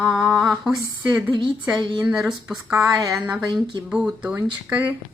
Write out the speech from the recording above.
Ось дивіться, він розпускає новенькі бутончики.